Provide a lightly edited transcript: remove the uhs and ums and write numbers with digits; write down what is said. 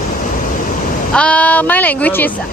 My language is